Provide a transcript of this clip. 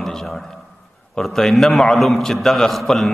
ژاړې؟ ورته نه معلوم چې دغه خپل.